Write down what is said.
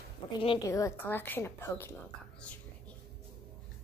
We're gonna do a collection of Pokemon cards today.